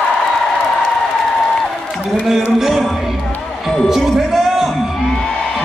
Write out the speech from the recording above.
준비됐나요, 여러분들? 준비됐나요?